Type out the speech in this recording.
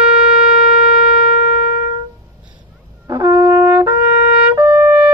(no speech)